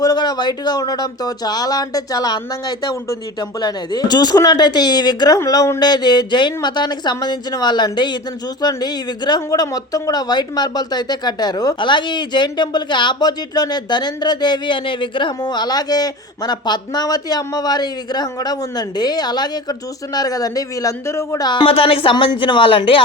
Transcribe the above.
కూడా వైట్ గా ఉండడంతో చాలా అంటే చాలా అందంగా అయితే ఉంటుంది ఈ టెంపుల్ అనేది. చూసుకున్నట్టయితే ఈ విగ్రహంలో ఉండేది జైన్ మతానికి సంబంధించిన వాళ్ళండి. ఇతను చూసుకోండి, ఈ విగ్రహం కూడా మొత్తం కూడా వైట్ మార్బల్ తో అయితే కట్టారు. అలాగే ఈ జైన్ టెంపుల్ కి ఆపోజిట్ లోనే ధనేంద్ర దేవి అనే విగ్రహము, అలాగే మన పద్మావతి అమ్మవారి విగ్రహం కూడా ఉందండి. అలాగే ఇక్కడ చూస్తున్నారు కదండి, వీళ్ళందరూ కూడా మతానికి సంబంధించిన వాళ్ళండి.